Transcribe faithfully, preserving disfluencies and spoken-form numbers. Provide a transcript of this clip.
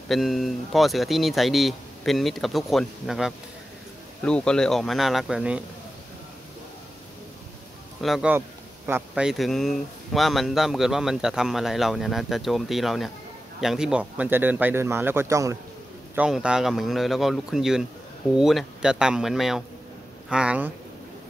เป็นพ่อเสือที่นิสัยดีเป็นมิตรกับทุกคนนะครับ ลูกก็เลยออกมาน่ารักแบบนี้ แล้วก็กลับไปถึงว่ามันถ้าเกิดว่ามันจะทำอะไรเราเนี่ยนะจะโจมตีเราเนี่ย อย่างที่บอกมันจะเดินไปเดินมาแล้วก็จ้องเลย จ้องตากับหมิงเลย แล้วก็ลุกขึ้นยืน หูเนี่ยจะต่ำเหมือนแมว หาง